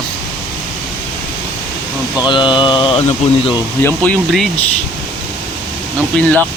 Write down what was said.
Napaka ano po nito. Yan po yung bridge ng Pinlac.